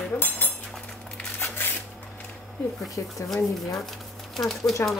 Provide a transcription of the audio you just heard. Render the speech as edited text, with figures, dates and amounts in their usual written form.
Bir paket de vanilya. Artık ocağın